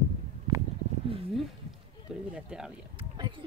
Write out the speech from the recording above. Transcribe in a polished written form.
Put it there.